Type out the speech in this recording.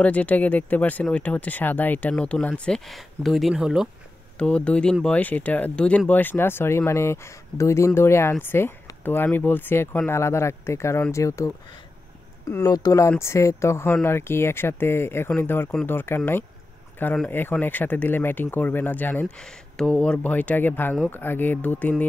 যেটাকে দেখতে পাচ্ছেন ওইটা হচ্ছে সাদা, এটা নতুন আনছে, 2 দিন হলো। তো 2 দিন বয়স, এটা 2 দিন বয়স না, সরি, মানে 2 দিন ধরে আনছে। তো আমি বলছি এখন আলাদা রাখতে, কারণ যেহেতু নতুন আনছে তখন আর কি একসাথে এখনই দেওয়ার কোনো দরকার নাই, কারণ এখন একসাথে দিলে ম্যাটিং করবে না জানেন। তো ওর ভয়টা আগে ভাঙুক, আগে 2-3 দিন।